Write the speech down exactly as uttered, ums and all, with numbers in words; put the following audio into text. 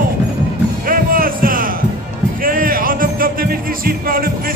Rémoise, créée en octobre deux mille dix-huit par le président.